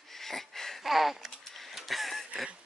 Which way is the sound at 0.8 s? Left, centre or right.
Centre.